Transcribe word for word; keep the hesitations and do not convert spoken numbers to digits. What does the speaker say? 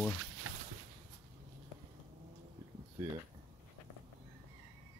You can see it.